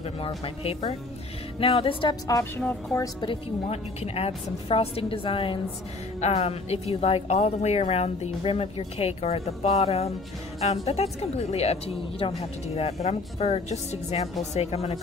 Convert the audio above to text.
Bit more of my paper. Now this step's optional, of course, but if you want, you can add some frosting designs if you like, all the way around the rim of your cake or at the bottom, but that's completely up to you. You don't have to do that, but for just example's sake, I'm going to